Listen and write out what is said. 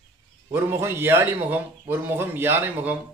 ஒரு முகம் யாழி முகம், ஒரு முகம் யானை முகம்.